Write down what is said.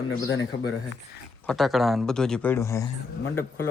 તમને બધાને ખબર હશે, ફટાકડા ને બધું હજી પડ્યું છે. મંડપ ખોલવા.